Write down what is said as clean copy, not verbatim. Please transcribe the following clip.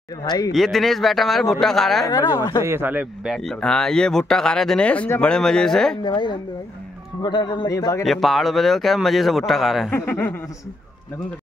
ये दिनेश बैठा हमारे भुट्टा खा रहा है। ये साले बैक कर। हाँ ये भुट्टा खा रहा है दिनेश बड़े मजे से। ये पहाड़ों पे देखो क्या मजे से भुट्टा खा रहा है।